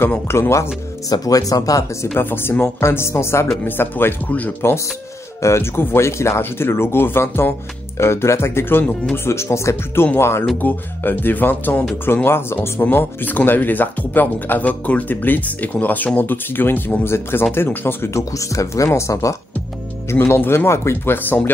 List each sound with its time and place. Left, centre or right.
0.3 s speech: left
1.0 s speech: left
2.1 s speech: left
5.4 s speech: left
10.6 s speech: left
18.3 s speech: left
20.1 s speech: left